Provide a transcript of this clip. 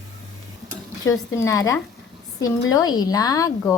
చూస్తున్నారా, సిమ్లో ఇలా.